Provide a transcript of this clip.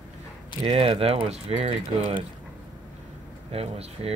Yeah, that was very good. That was very